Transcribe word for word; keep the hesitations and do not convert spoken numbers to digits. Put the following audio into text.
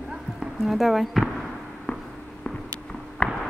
Ну, давай.